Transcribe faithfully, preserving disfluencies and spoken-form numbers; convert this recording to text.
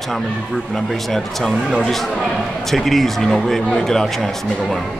Time to regroup, and I basically had to tell them, you know, just take it easy. You know, we we'll get our chance to make a run.